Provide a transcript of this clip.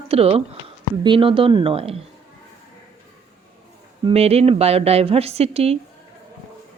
মাত্র বিনোদন নয়, মেরিন বায়োডাইভার্সিটি।